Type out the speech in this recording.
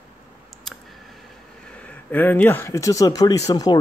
And yeah, it's just a pretty simple